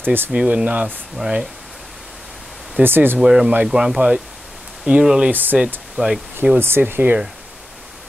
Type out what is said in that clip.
This view enough, right? This is where my grandpa usually sit, like he would sit here.